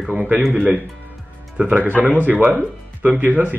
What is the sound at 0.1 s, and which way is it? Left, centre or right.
Speech, right.